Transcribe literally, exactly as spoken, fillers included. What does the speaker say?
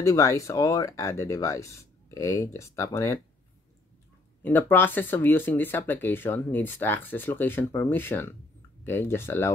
Device or add a device. Okay, just tap on it. In the process of using this application, needs to access location permission. Okay, just allow.